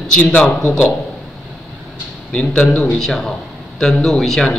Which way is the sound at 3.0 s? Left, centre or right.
Centre.